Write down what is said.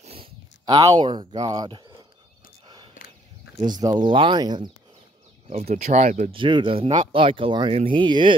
Our God is the Lion of the tribe of Judah. Not like a lion. He